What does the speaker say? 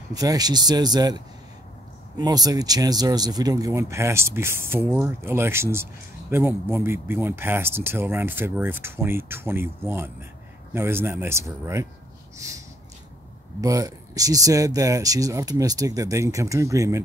In fact, she says that most likely chances are is if we don't get one passed before the elections, there won't be one passed until around February of 2021. Now, isn't that nice of her, right? But she said that she's optimistic that they can come to an agreement.